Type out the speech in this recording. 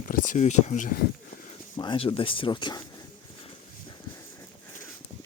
Працюють вже майже 10 років.